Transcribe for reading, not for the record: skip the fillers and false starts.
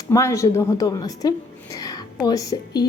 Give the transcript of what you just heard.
Майже до готовності. Ось, і